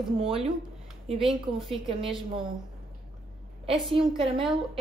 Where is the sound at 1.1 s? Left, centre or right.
Centre.